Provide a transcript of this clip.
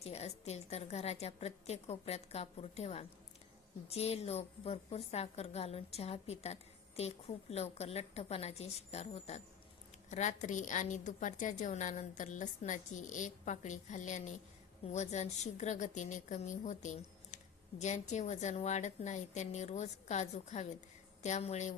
असतील तर घराच्या प्रत्येक कोपऱ्यात कापूर ठेवा. जे लोक भरपूर साखर घालून चहा पितात ते खूप लवकर लठ्ठपणाचे शिकार होतात. रात्री आणि दुपारच्या जेवणानंतर लसणाची एक पाकळी खाल्ल्याने वजन शीघ्रगतीने कमी होते. ज्यांचे वजन वाढत नाही त्यांनी रोज काजू खावेत, त्यामुळे.